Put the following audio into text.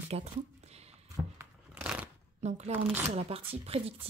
4. Donc là, on est sur la partie prédictive.